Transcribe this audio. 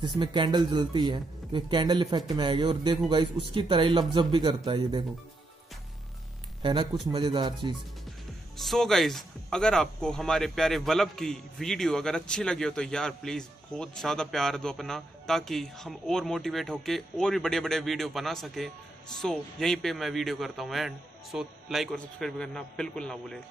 जिसमें कैंडल जलती है, तो ये कैंडल इफेक्ट में आएगा। और देखो गाइस उसकी तरह ही लपजप भी करता है, ये देखो, है ना कुछ मजेदार चीज। सो गाइज अगर आपको हमारे प्यारे बल्ब की वीडियो अगर अच्छी लगी हो तो यार प्लीज़ बहुत ज़्यादा प्यार दो अपना, ताकि हम और मोटिवेट होके और भी बड़े बड़े वीडियो बना सके। सो यहीं पे मैं वीडियो करता हूँ and. So like और सब्सक्राइब करना बिल्कुल ना भूलें।